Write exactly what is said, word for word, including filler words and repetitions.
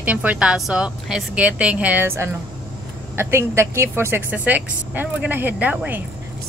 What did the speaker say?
Waiting for Taso. He's getting his, ano, I think the key for sixty-six. And we're gonna head that way.